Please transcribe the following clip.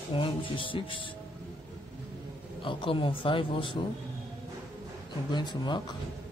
1, which is 6. I'll come on 5 also. I'm going to mark.